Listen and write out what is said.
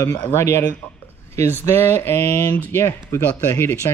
Radiator is there, and yeah, we got the heat exchanger.